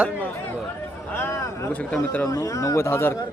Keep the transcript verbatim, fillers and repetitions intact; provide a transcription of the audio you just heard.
बरं. बघू शकता मित्रांनो, नव्वद हजार.